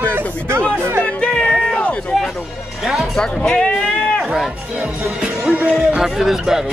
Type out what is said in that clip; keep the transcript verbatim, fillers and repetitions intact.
That we do. What's the deal? Get no random talking about. Yeah. Right. After this battle.